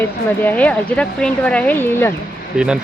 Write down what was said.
मध्ये आहे, अजरक प्रिंटवर आहे, लिलन. लिनन.